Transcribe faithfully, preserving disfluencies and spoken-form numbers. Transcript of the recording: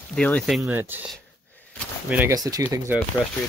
The only thing that, I mean, I guess the two things I was frustrated